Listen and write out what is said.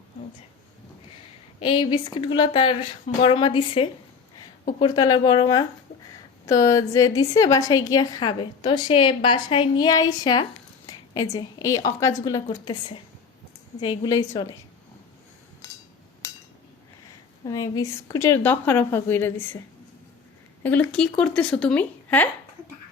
এই বিস্কুটগুলো তার বড় মা দিছে, উপরতলার বড় মা তো যে দিছে, বাসায় গিয়া খাবে। তো সে বাসায় নিয়ে আইসা এই যে এই অকাজগুলো করতেছে, যে এগুলোই চলে, মানে বিস্কুটের দফা রফা কইরা দিছে। এগুলো কি করতেছো তুমি? হ্যাঁ।